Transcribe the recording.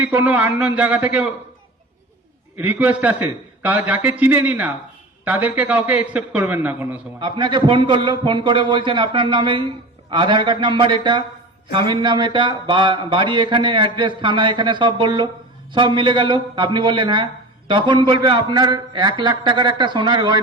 কোনো আননোন জায়গা থেকে রিকোয়েস্ট আসে, যাকে চিনেনি না তাদেরকে কাউকে একসেপ্ট করবেন না কোনো সময়। আপনাকে ফোন করলো, ফোন করে বলছেন আপনার নামেই আধার কার্ড নাম্বার এটা, স্বামীর নাম এটা, বা বাড়ি এখানে, অ্যাড্রেস, থানা এখানে, সব বললো, সব মিলে গেল। আপনি বললেন হ্যাঁ। তখন বলবে আপনার 1 লাখ টাকার একটা সোনার গয়না।